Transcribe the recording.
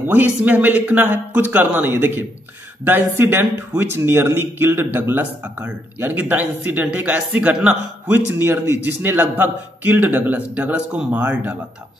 वही इसमें हमें लिखना है, कुछ करना नहीं है। देखिए, the incident which nearly killed Douglas occurred, यानी कि the incident एक ऐसी घटना, which nearly जिसने लगभग, किल्ड डगलस, डगलस को मार डाला था।